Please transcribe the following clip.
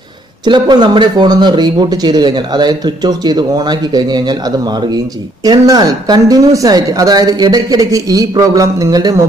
ചിലപ്പോൾ നമ്മുടെ ഫോണൊന്ന് റീബൂട്ട് ചെയ്ത് കഴിഞ്ഞാൽ, അതായത് സ്വിച്ച് ഓഫ് ചെയ്ത് ഓൺ ആക്കി കഴിഞ്ഞു കഴിഞ്ഞാൽ അത് മാറുകയും ചെയ്യും. എന്നാൽ കണ്ടിന്യൂസ് ആയിട്ട്, അതായത് ഇടയ്ക്കിടയ്ക്ക് ഈ പ്രോബ്ലം നിങ്ങളുടെ